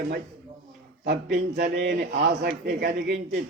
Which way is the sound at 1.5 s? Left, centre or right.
Right.